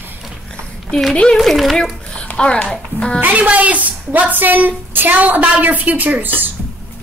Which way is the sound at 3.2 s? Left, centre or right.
Right.